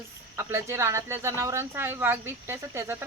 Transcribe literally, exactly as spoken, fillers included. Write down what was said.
आपल्या जे रानातल्या जनावरांचा आहे वाघ बिबट्याचा, त्याचा तर.